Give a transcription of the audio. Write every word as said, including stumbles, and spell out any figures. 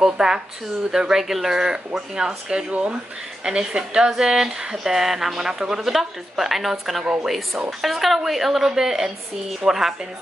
Go back to the regular working out schedule, and if it doesn't, then I'm gonna have to go to the doctors, but I know it's gonna go away, so I just gotta wait a little bit and see what happens.